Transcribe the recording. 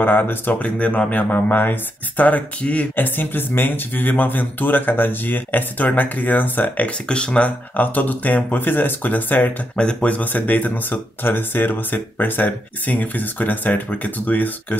Eu estou aprendendo a me amar mais. Estar aqui é simplesmente viver uma aventura a cada dia, é se tornar criança, é se questionar a todo tempo. Eu fiz a escolha certa, mas depois você deita no seu travesseiro, você percebe, sim, eu fiz a escolha certa, porque tudo isso que eu